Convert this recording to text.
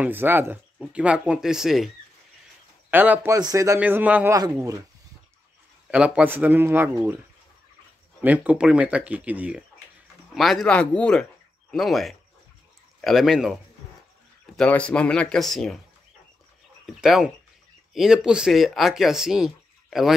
Organizada, o que vai acontecer? Ela pode ser da mesma largura. Ela pode ser da mesma largura. Mesmo comprimento aqui que diga. Mas de largura não é. Ela é menor. Então ela vai ser mais ou menos aqui assim, ó. Então, indo por ser aqui assim, ela